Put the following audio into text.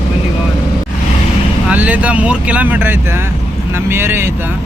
ಬನ್ನಿ ಹೋಗೋಣ. ಅಲ್ಲಿದ್ದ 3 ಕಿಲೋಮೀಟ್ರ್ ಐತೆ ನಮ್ಮ ಏರಿಯಾ ಐತೆ.